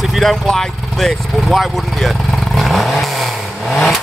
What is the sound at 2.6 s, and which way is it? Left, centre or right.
Vehicle, centre.